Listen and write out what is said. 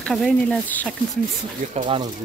Qa bayen ila ccak-nsen iṣbeḥ. Qa ɣaneɣ.